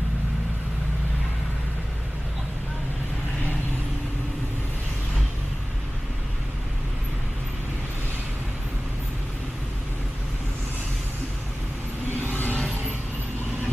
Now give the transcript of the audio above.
(no speech)